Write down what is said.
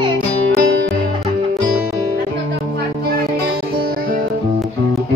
Tatlo daw kwarto.